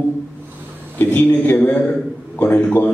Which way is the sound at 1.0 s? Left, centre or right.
Left.